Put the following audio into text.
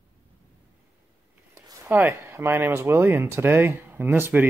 Hi, my name is Willie, and today in this video